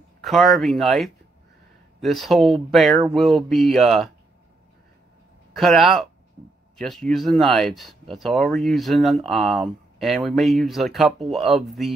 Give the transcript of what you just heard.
Carving knife. This whole bear will be cut out just using knives. That's all we're using. And we may use a couple of the